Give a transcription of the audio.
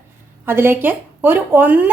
അതിലേക്ക് ഒരു 1.5